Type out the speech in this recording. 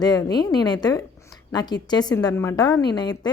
అది నేనైతే నాకు ఇచ్చేసింది అనమాట. నేనైతే.